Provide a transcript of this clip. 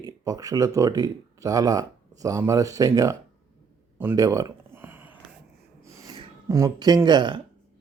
పక్షులతోటి చాలా సామరస్యంగా ఉండేవారు. ముఖ్యంగా.